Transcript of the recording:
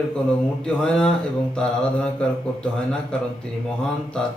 কোনো মূর্তি হয় না এবং তার আরাধনা করতে হয় না, কারণ তিনি মহান, তার।